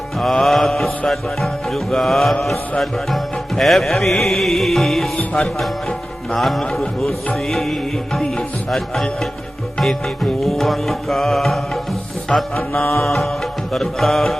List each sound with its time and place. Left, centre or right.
0.2 s music: centre
10.4 s music: centre
12.3 s music: centre
12.8 s music: left
13.1 s music: centre